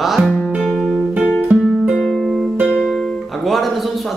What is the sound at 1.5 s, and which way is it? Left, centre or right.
Music, centre.